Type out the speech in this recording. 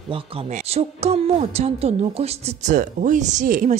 わかめ。食感もちゃんと残しつつ美味しい。今。